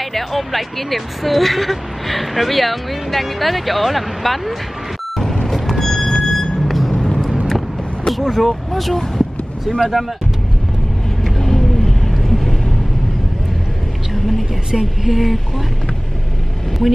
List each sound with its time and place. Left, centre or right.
0.0 s speech: centre
5.1 s vehicle: centre
5.9 s music: centre
6.2 s vehicle: left
7.0 s vehicle: centre
8.1 s speech: centre
11.2 s vehicle: centre
14.1 s vehicle: centre
14.7 s speech: centre
15.1 s speech: centre